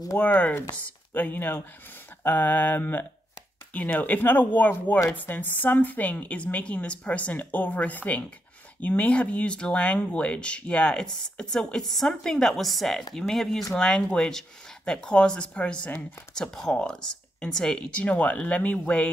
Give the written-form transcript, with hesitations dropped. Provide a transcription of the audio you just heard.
Words, you know, if not a war of words, then something is making this person overthink. You may have used language. Yeah, it's something that was said. You may have used language that caused this person to pause and say, do you know what? Let me weigh.